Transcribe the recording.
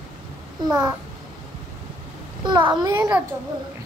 না না, আমি এটা যাবো না।